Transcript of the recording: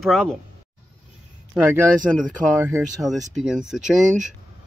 Problem. Alright guys, under the car, here's how this begins to change.